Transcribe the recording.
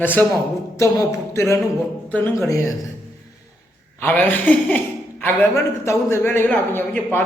நெசமா உத்தம புத்திரன்னு ஒத்தனும் கிடையாது. அவனுக்கு தகுந்த வேலைகளை அவங்க அவங்க.